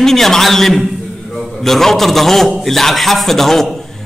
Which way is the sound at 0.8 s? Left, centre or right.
Centre.